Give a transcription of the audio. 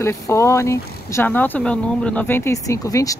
Telefone, já anota o meu número 95 23.